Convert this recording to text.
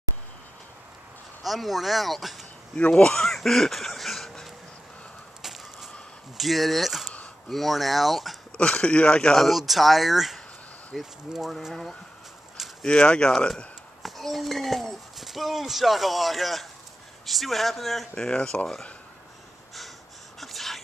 I'm worn out. You're worn. Get it? Worn out. Yeah, I got it. Old tire. It's worn out. Yeah, I got it. Oh, boom, shakalaka. Did you see what happened there? Yeah, I saw it. I'm tired.